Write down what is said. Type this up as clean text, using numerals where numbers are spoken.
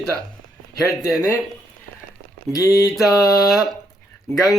ಹೇಳ್ತೇನೆ. ಗೀತಾ.